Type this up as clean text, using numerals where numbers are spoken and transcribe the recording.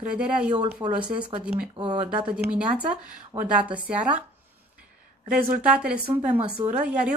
Încrederea, eu îl folosesc o dată dimineața, o dată seara. Rezultatele sunt pe măsură, iar eu